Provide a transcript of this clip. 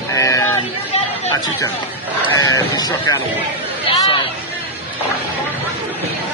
And I 210. And he struck out a one. So.